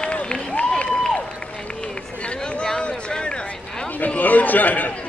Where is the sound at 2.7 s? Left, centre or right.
Left.